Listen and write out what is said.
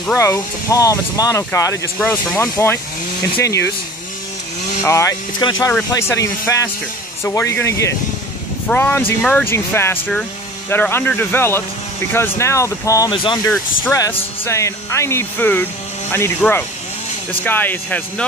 Grow. It's a palm, it's a monocot. It just grows from one point, continues. All right, it's gonna try to replace that even faster. So what are you gonna get? Fronds emerging faster that are underdeveloped because now the palm is under stress saying, I need food, I need to grow. This guy has no